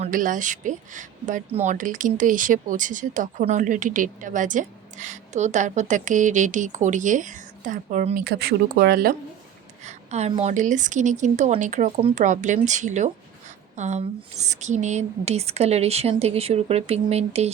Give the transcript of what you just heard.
Model আসবে, but model কিন্তু এসে পৌঁছেছে তখন অলরেডি 1:30 বাজে। তো তারপর তাকে রেডি করিয়ে তারপর মেকআপ শুরু করালাম। আর মডেলের স্কিনে কিন্তু অনেক রকম প্রবলেম ছিল, স্কিনে ডিসকালারেশন থেকে শুরু করে পিগমেন্টেশন।